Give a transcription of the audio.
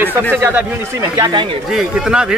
सबसे ज्यादा भीड़ इसी में, क्या कहेंगे? जी, इतना भीड़।